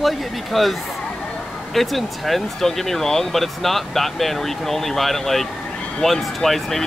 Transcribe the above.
I like it because it's intense, don't get me wrong, but it's not Batman where you can only ride it like once, twice, maybe.